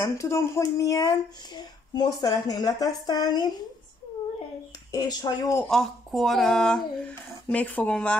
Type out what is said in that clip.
Nem tudom, hogy milyen. Most szeretném letesztelni, és ha jó, akkor még fogom.